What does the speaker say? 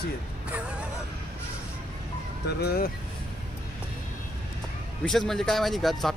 तर विशेष म्हणजे काय माहिती का?